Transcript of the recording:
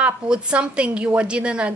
Up with something you didn't.